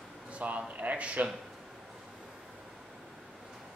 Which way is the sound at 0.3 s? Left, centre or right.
Right.